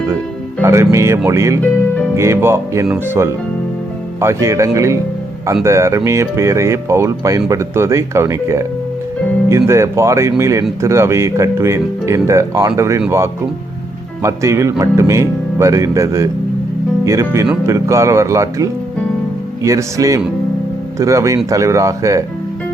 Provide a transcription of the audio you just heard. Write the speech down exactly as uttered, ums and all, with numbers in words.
அரமேய மொழியில் கேபா என்னும் சொல் ஆகிய இடங்களில் அந்த அரமேய பெயரையே பவுல் பயன்படுத்துவதை கவனிக்க. இந்த பாறையின் மேல் என் திரு அவையை கட்டுவேன் என்ற ஆண்டவரின் வாக்கும் மத்தேயுவில் மட்டுமே வருகின்றது. இருப்பினும் பிற்கால வரலாற்றில் எருசலேம் திரு அவையின் தலைவராக.